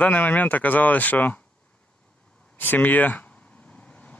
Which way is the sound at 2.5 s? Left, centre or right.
Left.